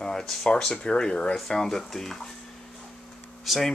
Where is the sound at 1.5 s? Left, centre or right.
Centre.